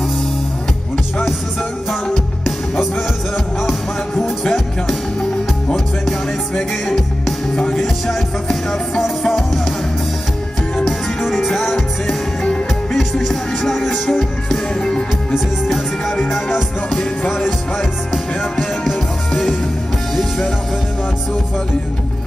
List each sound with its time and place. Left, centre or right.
4.1 s music: centre
7.5 s music: left
10.9 s music: centre
12.9 s music: centre; by 15.0 s left
16.1 s music: centre
18.4 s music: centre